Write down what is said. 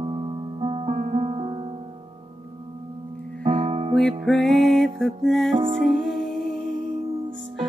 We pray for blessings.